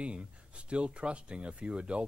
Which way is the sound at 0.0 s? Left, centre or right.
Right.